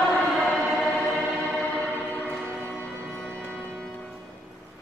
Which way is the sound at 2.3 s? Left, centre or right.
Centre.